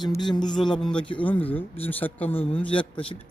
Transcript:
Bizim buzdolabındaki ömrü, bizim saklama ömrümüz yaklaşık